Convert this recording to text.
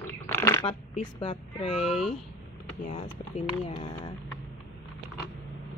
4 piece baterai ya, seperti ini ya.